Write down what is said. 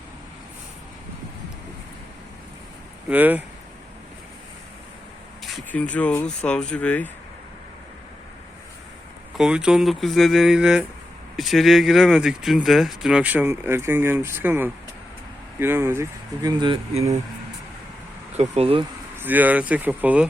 Ve ikinci oğlu Savcı Bey. Covid-19 nedeniyle içeriye giremedik dün de. Dün akşam erken gelmiştik ama giremedik. Bugün de yine kapalı. Ziyarete kapalı.